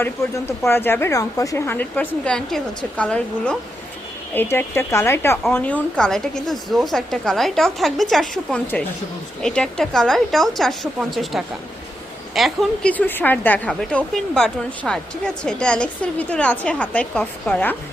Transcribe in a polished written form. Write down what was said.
পর্যন্ত পরা যাবে, রং কষের 100% গ্যারান্টি। হচ্ছে কালারগুলো, এটা একটা কালার, এটা অনিয়ন কালার, এটা কিন্তু জোস একটা কালার, এটাও থাকবে 450। এটা একটা কালার, এটাও 450 টাকা। এখন কিছু শার্ট দেখাবো। এটা open button shirt, ঠিক আছে? এটা অ্যালেক্সের ভিতরে আছে, হাতায় কফ করা।